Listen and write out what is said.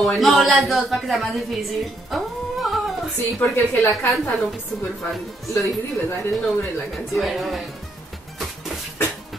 No, las dos, para que sea más difícil. Oh. Sí, porque el que la canta no es súper fácil. Lo difícil es saber el nombre de la canción. Bueno.